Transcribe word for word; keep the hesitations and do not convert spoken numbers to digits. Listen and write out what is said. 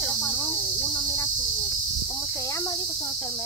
Cuando uno mira su, ¿cómo se llama? Dijo su enfermedad.